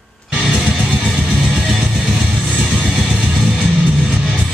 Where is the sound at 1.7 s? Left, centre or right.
Centre.